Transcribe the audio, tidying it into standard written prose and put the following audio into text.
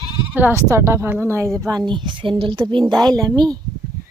রাস্তাটা ভালো না, এই যে পানি, স্যান্ডেল তো পিন্দাইলামই।